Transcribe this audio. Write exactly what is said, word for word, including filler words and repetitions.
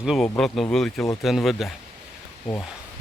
Можливо, обратно вилетіло Т Н В Д. О.